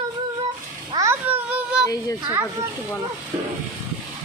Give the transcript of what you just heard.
এই যে হচ্ছে দুষ্টু বনা।